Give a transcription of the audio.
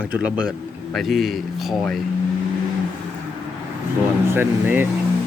จุดระเบิดไปที่คอย ส่วนเส้นนี้